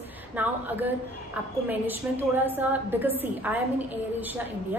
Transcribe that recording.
Now अगर आपको management थोड़ा सा, because see, I am in Air Asia India.